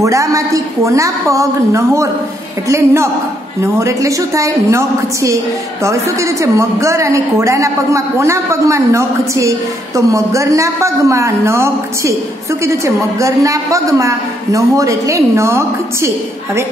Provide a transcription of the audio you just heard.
ઘોડામાંથી કોના પગ નહોર એટલે નખ, નહોર એટલે શું થાય? નખ છે. તો હવે શું કીધું છે? મગર અને ઘોડાના પગમાં કોના પગમાં નખ છે? તો મગરના પગમાં નખ છે. શું કીધું છે? મગરના પગમાં નહોર એટલે નખ છે. હવે.